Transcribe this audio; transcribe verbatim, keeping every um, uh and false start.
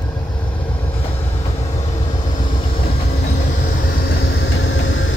(no speech)